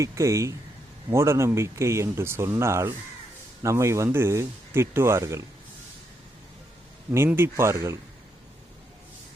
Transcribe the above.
நம்பிக்கை மூடநம்பிக்கை என்று சொன்னால் நம்மை திட்டுவார்கள், நிந்திப்பார்கள்.